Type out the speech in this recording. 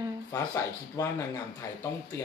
ฟ้าใสคิดว่านางงามไทยต้องเตรียม